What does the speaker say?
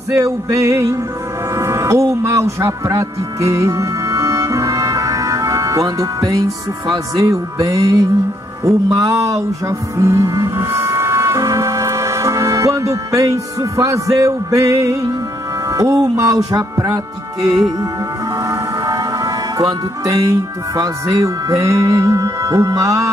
Fazer o bem, o mal já pratiquei. Quando penso fazer o bem, o mal já fiz. Quando penso fazer o bem, o mal já pratiquei. Quando tento fazer o bem, o mal.